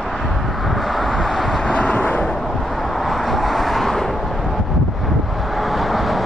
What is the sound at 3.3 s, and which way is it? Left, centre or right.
Vehicle, centre.